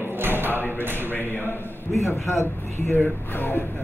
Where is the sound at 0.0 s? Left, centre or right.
Right.